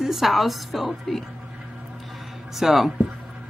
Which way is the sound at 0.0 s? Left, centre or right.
Centre.